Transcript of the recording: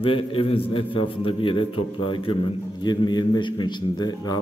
Ve evinizin etrafında bir yere toprağa gömün. 20-25 gün içinde rahat.